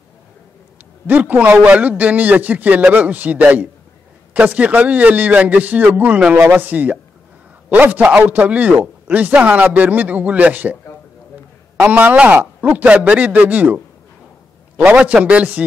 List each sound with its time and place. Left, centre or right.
1.0 s speech: right
11.8 s speech: right
15.0 s speech: right